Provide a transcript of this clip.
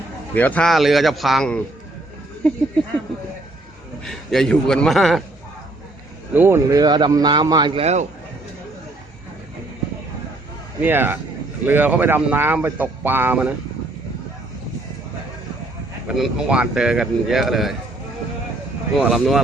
เดี๋ยวท่าเรือจะพัง อย่าอยู่กันมาก นู่นเรือดำน้ำมาอีกแล้ว เนี่ย เรือเขาไปดำน้ำไปตกปลามานะ มันเมื่อวานเจอกันเยอะเลย นู่นลำนู้น